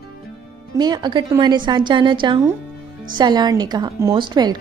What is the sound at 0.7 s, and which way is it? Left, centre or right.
Speech, centre.